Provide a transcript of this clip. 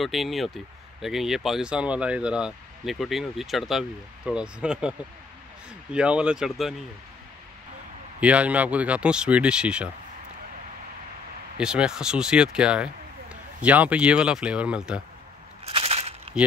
Nicotine नहीं होती, लेकिन ये पाकिस्तान वाला है ज़रा निकोटीन होती, चढ़ता भी है थोड़ा सा। यहाँ वाला चढ़ता नहीं है। ये आज मैं आपको दिखाता हूँ स्वीडिश शीशा, इसमें खसूसियत क्या है। यहाँ पे ये वाला फ्लेवर मिलता है। ये।